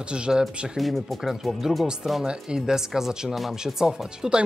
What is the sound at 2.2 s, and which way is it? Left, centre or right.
Speech, centre.